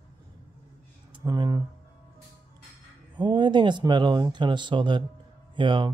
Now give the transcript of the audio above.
I mean, oh, I think it's metal. You kind of saw that. Yeah.